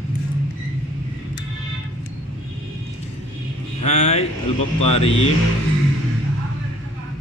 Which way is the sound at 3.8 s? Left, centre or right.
Centre.